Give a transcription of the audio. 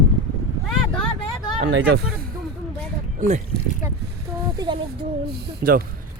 ভাইয়া ধর, ভাইয়া ধর। আর নাই, যাও। দুম দুম ভাইয়া ধর। নাই। তো তুই আমি দুম। যাও।